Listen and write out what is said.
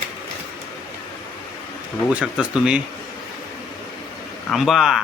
बघू शकतास तुम्ही आंबा.